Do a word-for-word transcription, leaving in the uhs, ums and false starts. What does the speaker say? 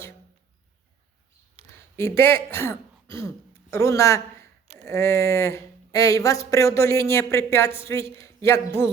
Іде руна е, Ейвас, преодоління препятствий, як було.